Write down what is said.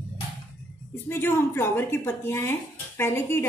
इसमें जो हम फ्लावर की पत्तियां हैं पहले की।